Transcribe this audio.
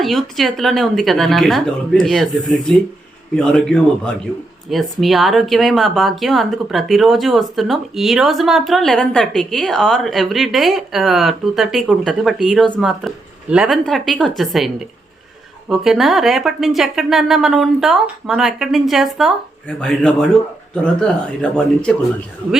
Youth చేతిలోనే ఉంది కదా నాన్న. డెవలప్. డెఫినెట్లీ. మీ ఆరోగ్యం మా భాగ్యం. ఎస్, మీ ఆరోగ్యమే మా భాగ్యం. అందుకు ప్రతిరోజు వస్తున్నాం. ఈ రోజు మాత్రం 11:30కి, are every day 2:30కి ఉంటుంది. బట్ ఈ రోజు మాత్రం 11:30కి వచ్చేసేయండి, ఓకేనా? రేపటి నుంచి ఎక్కడనన్నా మనం ఉంటాం. మనం ఎక్కడి నుంచి చేస్తాం? రేపు హైదరాబాదు, తర్వాత హైదరాబాద్ నుంచే కొనాలి.